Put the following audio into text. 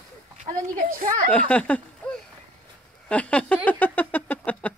And then you get trapped. See?